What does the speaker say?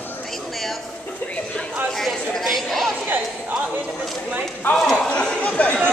They left. Oh, she got all individual blankets. Oh.